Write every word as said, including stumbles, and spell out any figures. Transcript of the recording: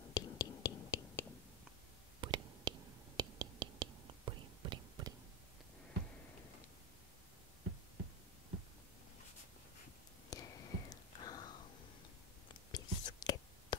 リンリンリンリンリンプリンリンリンリンリンリンプリンプリンプリン。ビスケット。